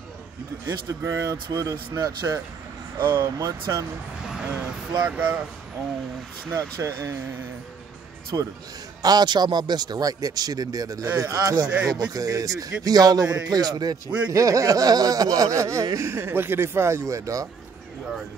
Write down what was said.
You can Instagram, Twitter, Snapchat, Montana, and Fly Guy on Snapchat and Twitter. I try my best to write that shit in there to let it clear because he all over the place with that shit. We'll get together and we'll do all that. Yeah. Where can they find you at, dog? You already